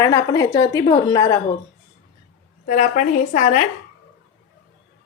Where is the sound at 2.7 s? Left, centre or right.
Left.